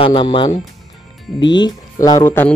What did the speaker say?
Tanaman di larutan.